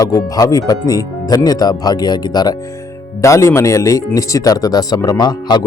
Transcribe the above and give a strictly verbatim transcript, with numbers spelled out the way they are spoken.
ಹಾಗೂ ಭಾವಿ ಪತ್ನಿ ಧನ್ಯತಾ ಭಾಗಿಯಾಗಿದ್ದಾರೆ. ಡಾಲಿ ಮನೆಯಲ್ಲಿ ನಿಶ್ಚಿತಾರ್ಥದ ಸಂಭ್ರಮ ಹಾಗೂ.